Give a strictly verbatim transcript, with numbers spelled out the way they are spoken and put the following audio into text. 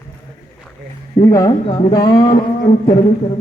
ಈಗ ನಿಧಾನ ತೆರೆದು.